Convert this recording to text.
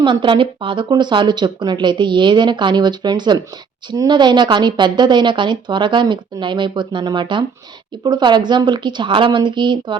మంత్రాన్ని 11 సార్లు చెప్పుకున్నట్లయితే ఏదైనా కానివ్వచ్చు ఫ్రెండ్స్, చిన్నదైనా కానీ పెద్దదైనా కానీ త్వరగా మీకు నయమైపోతుంది అన్నమాట. ఇప్పుడు ఫర్ ఎగ్జాంపుల్కి చాలామందికి త్వరగా.